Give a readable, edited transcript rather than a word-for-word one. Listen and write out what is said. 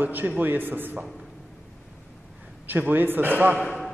Ce voie să-ți fac? Ce voie să-ți fac?